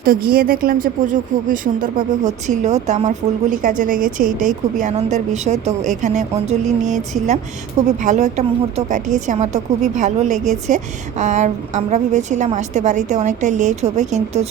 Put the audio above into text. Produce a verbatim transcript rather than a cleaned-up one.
তো গিয়ে দেখলাম যে পুজো খুবই সুন্দরভাবে হচ্ছিল। তো আমার ফুলগুলি কাজে লেগেছে, এইটাই খুবই আনন্দের বিষয়। তো এখানে অঞ্জলি নিয়েছিলাম, খুবই ভালো একটা মুহূর্ত কাটিয়েছি, আমার তো খুবই ভালো লেগেছে। আর আমরা ভেবেছিলাম আসতে বাড়িতে অনেকটাই লেট হবে, কিন্তু।